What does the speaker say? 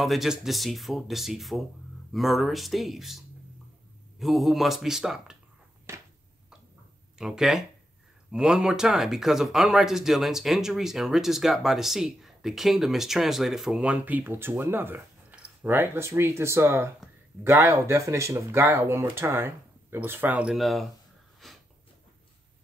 They're just deceitful, deceitful, murderous thieves who must be stopped. Okay? One more time. Because of unrighteous dealings, injuries, and riches got by deceit, the kingdom is translated from one people to another. Right? Let's read this guile, definition of guile one more time. It was found in